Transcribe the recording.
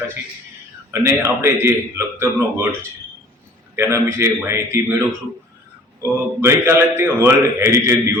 છીએ અને આપણે જે લખતરનો ગઢ છે તેના વિશે માહિતી મેળવશું. ગઈકાલે તે વર્લ્ડ હેરિટેજ દિવસ.